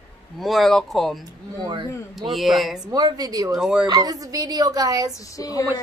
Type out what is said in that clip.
More will come. More pranks, more videos. Don't worry about this video, guys. How much?